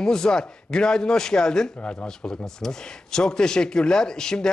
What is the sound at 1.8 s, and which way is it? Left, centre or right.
Speech, left.